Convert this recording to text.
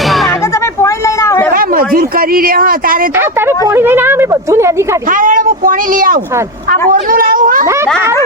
આગળ તમે પોણી લઈને આવો. હવે મજૂર કરી રહ્યો હો તારે તો. આ તમે પોણી લઈને આવો, અમે બધું નેદી કાઢી. હા, હેડો, હું પોણી લઈ આવું. આ બોરનું લાવું હો. ના, ખારું.